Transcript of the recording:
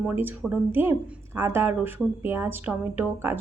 মরিচ ফোড়ন দিয়ে আদা, রসুন, পেঁয়াজ, টমেটো, কাজু।